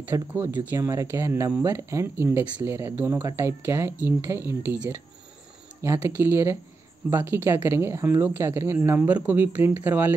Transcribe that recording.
Method को, जो कि हमारा क्या है, number and index ले रहा है, दोनों का टाइप क्या है, इंट है, इंटीजर। यहाँ तक क्लियर है। बाकी क्या करेंगे हम लोग, क्या करेंगे, नंबर को भी प्रिंट करवा।